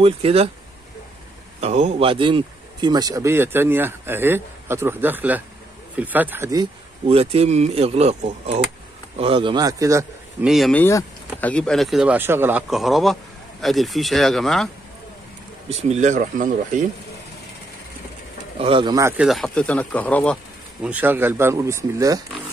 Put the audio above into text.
كده اهو، وبعدين في مشقبية تانية اهي هتروح داخلة في الفتحة دي ويتم اغلاقه اهو. اهو يا جماعة كده مية مية. هجيب أنا كده بقى اشغل على الكهرباء. ادي الفيشة اهي يا جماعة، بسم الله الرحمن الرحيم. اهو يا جماعة كده حطيت أنا الكهرباء، ونشغل بقى نقول بسم الله.